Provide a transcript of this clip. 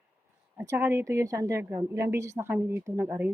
At saka dito yun sa underground, ilang beses na kami dito nag-arrange.